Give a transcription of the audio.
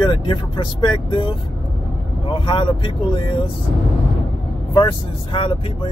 Get a different perspective on how the people is versus how the people